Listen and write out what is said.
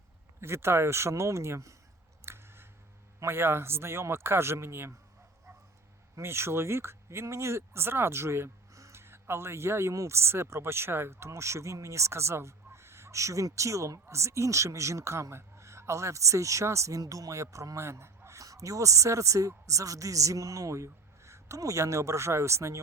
Вітаю, шановні. Моя знайома каже мені: мій чоловік, він мені зраджує, але я йому все пробачаю, тому що він мені сказав, що він тілом з іншими жінками, але в цей час він думає про мене. Його серце завжди зі мною, тому я не ображаюсь на нього.